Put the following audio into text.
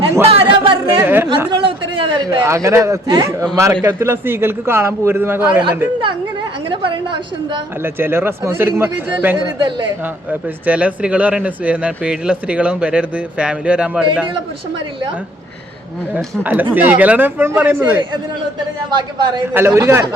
എന്താ ആരാ പറഞ്ഞേ? അതിനുള്ള ഉത്തരം ഞാൻ തരട്ടെ. അങ്ങനെ മറക്കത്തുള്ള സ്ത്രീകൾക്ക് കാണാൻ പോരുതെന്നൊക്കെ പറയുന്നുണ്ട്. അതെന്താ അങ്ങനെ പറയേണ്ട ആവശ്യം എന്താ? അല്ല, ചില റെസ്പോൺസ് എടുക്കുമ്പോ ഇൻഡിവിജ്വൽ ഒരു ഇതല്ലേ? ഇപ്പൊ ചില സ്ത്രീകൾ പറയുന്നുണ്ട്, എന്താ പേടിയുള്ള സ്ത്രീകളൊന്നും വരരുത്, ഫാമിലി വരാൻ പാടില്ല. പേടിയുള്ള പുരുഷന്മാരില്ല. അല്ല, സ്ത്രീകളാണ് എപ്പോഴും പറയുന്നത്. ശരി, അതിനുള്ള ഉത്തരം ഞാൻ ബാക്കി പറയുന്നത്. അല്ല, ഒരു കാര്യം.